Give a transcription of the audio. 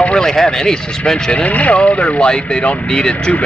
Don't really have any suspension, and you know, they're light, they don't need it too bad.